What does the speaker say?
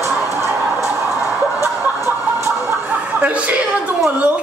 And she even doing a little